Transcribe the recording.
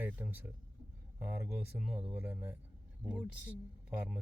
Items ആർഗോസിൽ നിന്നും അതുപോലെ തന്നെ ബൂട്ട്സ് ഫാർമസി.